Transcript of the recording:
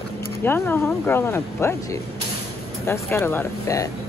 Y'all know homegirl on a budget. That's got a lot of fat.